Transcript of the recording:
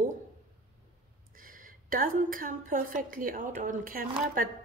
Doesn't come perfectly out on camera, but